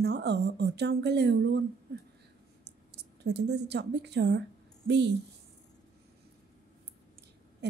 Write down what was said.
Nó ở trong cái lều luôn. Và chúng ta sẽ chọn picture B.